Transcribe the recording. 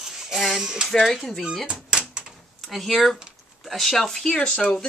And it's very convenient. And here, a shelf here, so